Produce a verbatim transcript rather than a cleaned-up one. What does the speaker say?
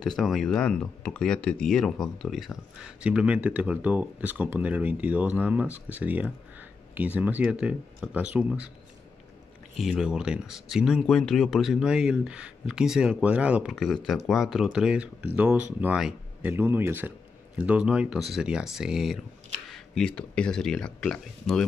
Te estaban ayudando porque ya te dieron factorizado. Simplemente te faltó descomponer el veintidós nada más, que sería quince más siete, acá sumas y luego ordenas. Si no encuentro yo, por si no hay el, el quince al cuadrado, porque está el cuatro, tres, el dos, no hay, el uno y el cero. El dos no hay, entonces sería cero. Listo, esa sería la clave. Nos vemos.